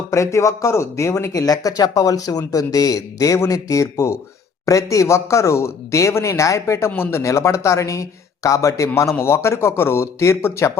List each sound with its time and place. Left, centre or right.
0.1 s speech: left